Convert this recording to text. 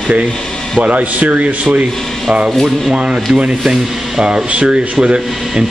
Okay, but I seriously wouldn't want to do anything serious with it.